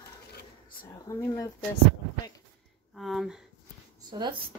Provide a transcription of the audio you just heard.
So let me move this real quick. So that's